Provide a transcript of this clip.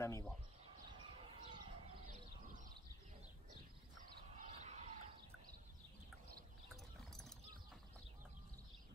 Amigo.